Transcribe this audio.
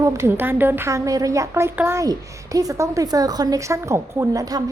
รวมถึงการเดินทางในระยะใกล้ๆ ที่จะต้องไปเจอ connection ของคุณและทำให้